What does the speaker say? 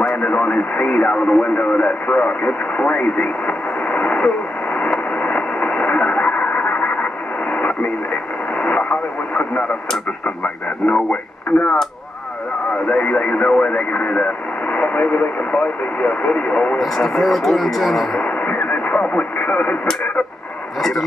Landed on his feet out of the window of that truck. It's crazy. I mean, Hollywood could not have done a stunt like that. No way. No, there's no way they could do that. Well, maybe they can buy the video. That's the vertical antenna. They probably could. That's the